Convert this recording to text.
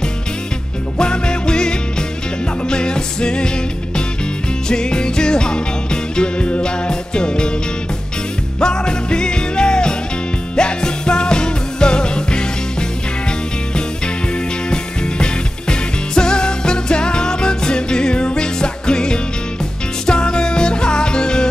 Make a white man weep, make another man sing. Change your heart to a little white dove. More than a feeling, that's the power of love. Tougher than diamonds and beauty's like cream. Stronger and harder.